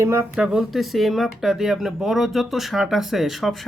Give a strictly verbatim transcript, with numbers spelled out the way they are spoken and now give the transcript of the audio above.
এই মাপটা বলতেছি, এই মাপটা দিয়ে আপনি বড় যত শার্ট আছে সব।